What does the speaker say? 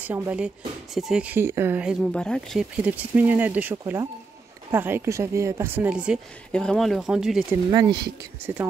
Emballé, c'était écrit Eid Moubarak. J'ai pris des petites mignonnettes de chocolat, pareil, que j'avais personnalisé. Et vraiment, le rendu, il était magnifique. C'était